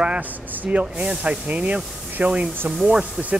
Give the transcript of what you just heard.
Brass, steel, and titanium, showing some more specific